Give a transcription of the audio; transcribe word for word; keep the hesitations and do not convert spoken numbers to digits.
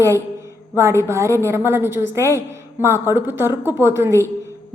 వాడి భార్య నిర్మలను చూస్తే మా కడుపు తరుక్కుపోతుంది.